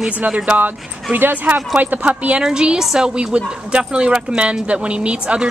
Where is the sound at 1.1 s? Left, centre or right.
Right.